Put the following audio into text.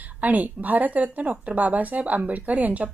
आणि भारतरत्न डॉक्टर बाबासाहेब आंबेडकर यांच्या.